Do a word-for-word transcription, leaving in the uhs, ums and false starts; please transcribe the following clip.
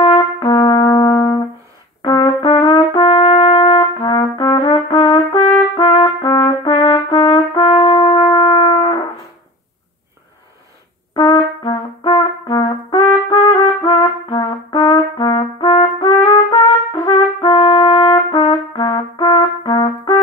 (no speech)